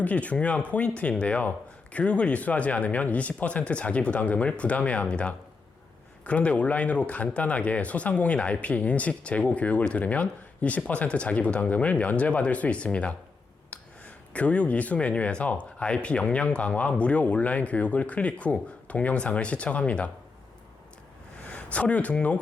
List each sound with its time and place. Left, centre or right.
0.0 s speech: left
21.4 s speech: left